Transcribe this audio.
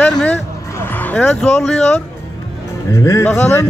Mi? Evet, zorluyor. Evet. Bakalım.